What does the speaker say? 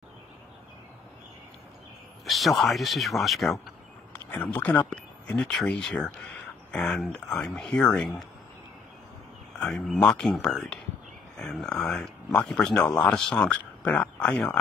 So hi, this is Roscoe, and I'm looking up in the trees here, and I'm hearing a mockingbird. And mockingbirds know a lot of songs, but I